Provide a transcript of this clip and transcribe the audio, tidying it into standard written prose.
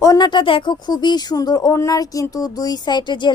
ওড়নাটা দেখো খুবই সুন্দর। ওড়নার কিন্তু দুই সাইডে যে